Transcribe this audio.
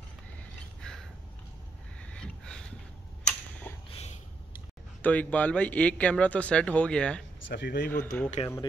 तो इकबाल भाई एक कैमरा तो सेट हो गया है। सफ़ी भाई वो दो कैमरे।